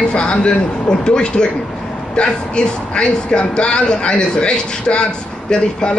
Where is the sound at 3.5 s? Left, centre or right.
Left.